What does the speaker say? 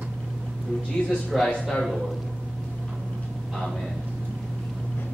Through Jesus Christ our Lord. Amen.